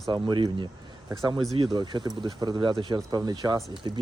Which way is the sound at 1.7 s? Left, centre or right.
Centre.